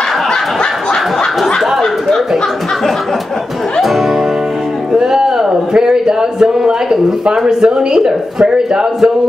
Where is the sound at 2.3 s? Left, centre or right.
Centre.